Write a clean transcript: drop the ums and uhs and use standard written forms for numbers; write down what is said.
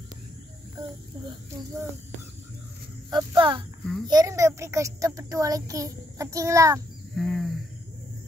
அப்பா, எறும்பு எப்படி கஷ்டப்பட்டு உழைக்கி பார்த்தீங்களா?